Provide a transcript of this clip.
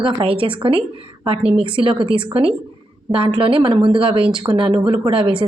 Fry చేసుకొని వాటిని మిక్సీలోకి తీసుకొని దాంట్లోనే మనం ముందుగా వేయించుకున్న నువ్వులు కూడా వేసేసి.